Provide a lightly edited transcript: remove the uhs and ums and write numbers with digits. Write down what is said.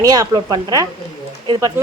தனியாக அப்லோட் பண்ணுறேன். இது பார்த்தீங்கன்னா.